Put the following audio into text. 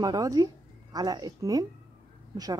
المرة دي على 2 مش.